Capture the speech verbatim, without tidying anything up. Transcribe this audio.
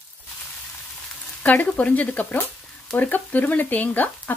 கடுகு பொரிஞ்சதுக்கப்புறம் ஒரு கப் துருவன தேங்காய்,